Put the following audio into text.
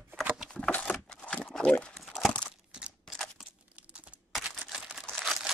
Oh boy.